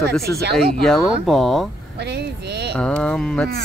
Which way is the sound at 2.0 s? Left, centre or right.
Right.